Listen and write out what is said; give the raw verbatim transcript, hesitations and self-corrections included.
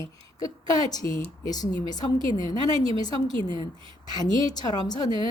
끝까지 예수님을 섬기는, 하나님을 섬기는 다니엘처럼 서는.